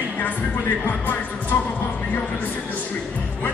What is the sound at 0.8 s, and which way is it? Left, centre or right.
Music, left.